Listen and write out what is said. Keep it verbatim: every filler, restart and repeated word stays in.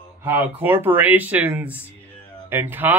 How corporations Yeah. and con.